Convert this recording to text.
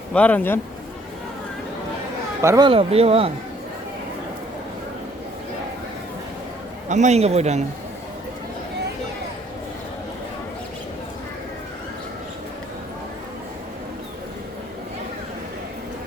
வா ரஞ்சன், பரவாயில்ல, அப்படியே வா. அம்மா இங்கே போயிட்டாங்க.